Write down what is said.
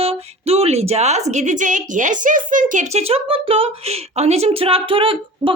Durlayacağız. Gidecek. Yaşasın. Kepçe çok mutlu. Anneciğim, traktöre bak.